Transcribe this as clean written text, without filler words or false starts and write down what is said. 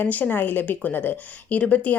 പെൻഷനായി ലഭിക്കുന്നത്.